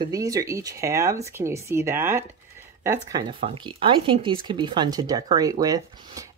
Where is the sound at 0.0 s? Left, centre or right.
Centre.